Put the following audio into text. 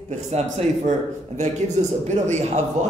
The Chassam Sofer, and that gives us a bit of a Havana.